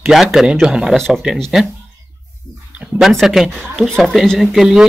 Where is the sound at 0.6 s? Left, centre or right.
Centre.